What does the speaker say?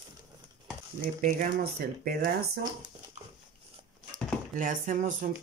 Le pegamos el pedazo, le hacemos un